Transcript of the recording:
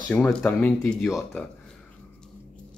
Se uno è talmente idiota.